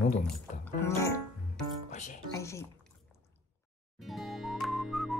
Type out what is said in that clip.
喉鳴った。ね。おいしい。おいしい。